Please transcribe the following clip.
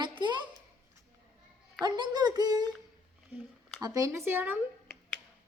எனக்கு ஒன்று உங்களுக்கு. அப்போ என்ன செய்யணும்?